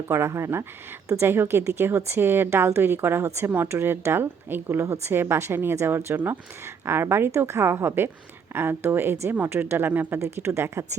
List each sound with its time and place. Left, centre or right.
0.1 s a woman's voice: right